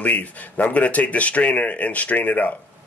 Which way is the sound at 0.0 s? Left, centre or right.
Left.